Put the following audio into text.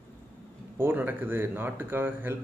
போர் நடக்குது, நாட்டுக்காக ஹெல்ப்.